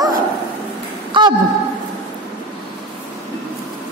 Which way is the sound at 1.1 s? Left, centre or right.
Centre.